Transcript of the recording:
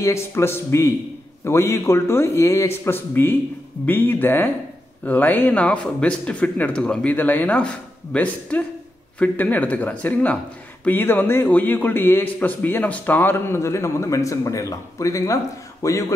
Ax plus b, y equal to ax plus b be the line of best ஃபிட்னு எடுத்துக்கிறோம். Be the line of best ஃபிட்னு எடுத்துக்கிறோம். சரிங்களா? இப்போ இதை வந்து y equal to ax plus b நம்ம ஸ்டார்னு சொல்லி நம்ம வந்து மென்ஷன் பண்ணிடலாம். புரியுதுங்களா? Y equal